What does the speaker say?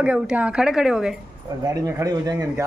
गए उठे, हाँ, खड़े खड़े हो गए। गाड़ी में खड़े हो जाएंगे क्या?